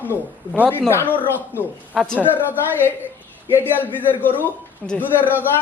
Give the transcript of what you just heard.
রত্ন। ডানোর রত্ন। আচ্ছা। দুধের রাজা, এডিয়াল বীজের গরু, দুধের রাজা।